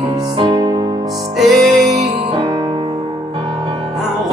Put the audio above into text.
Stay. I